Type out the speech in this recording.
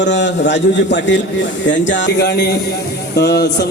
राजूजी पाटील यांच्या ठिकाणी.